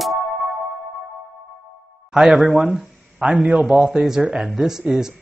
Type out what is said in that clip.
Hi everyone, I'm Neil Balthaser and this is